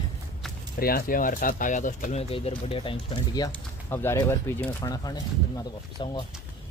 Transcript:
रियांश भी हमारे साथ आ गया तो हॉस्टल में कई देर बढ़िया टाइम स्पेंड किया। अब जा रहे हैं पीजी में खाना खाने, फिर मैं तो वापस आऊँगा।